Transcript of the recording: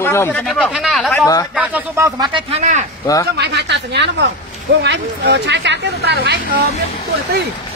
ខ្ញុំ សមត្ថកិច្ចខាងណាឥឡូវបងបងចង់សួរបងសមត្ថកិច្ចខាងណាខ្ញុំមកផាចាត់សញ្ញានោះបងពួកថ្ងៃឆាយកាតគេទៅតែថ្ងៃមានតួនាទី។